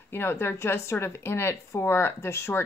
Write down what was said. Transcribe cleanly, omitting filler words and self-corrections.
You know, they're just sort of in it for the short